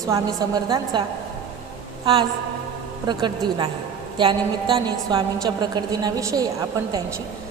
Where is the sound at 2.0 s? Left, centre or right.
Centre.